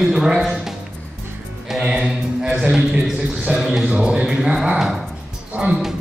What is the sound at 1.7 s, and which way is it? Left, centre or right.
Music, centre.